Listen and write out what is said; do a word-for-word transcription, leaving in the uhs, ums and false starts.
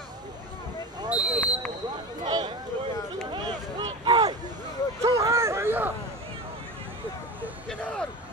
Hey! Two hands! Hurry up! Get out!